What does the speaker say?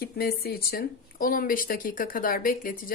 Gitmesi için 10-15 dakika kadar bekleteceğim.